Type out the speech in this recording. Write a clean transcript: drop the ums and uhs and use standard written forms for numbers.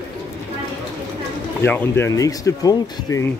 Ja, und der nächste Punkt, den